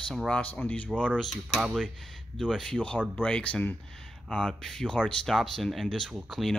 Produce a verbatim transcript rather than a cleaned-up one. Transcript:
Some rust on these rotors, you probably do a few hard brakes and a uh, few hard stops, and, and this will clean